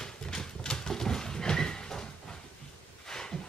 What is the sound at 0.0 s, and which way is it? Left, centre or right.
Horse, centre.